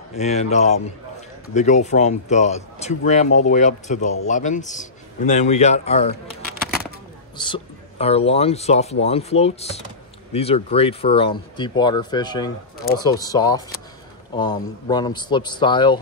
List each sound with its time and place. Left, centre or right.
0.1 s speech: left
7.3 s a man's voice: centre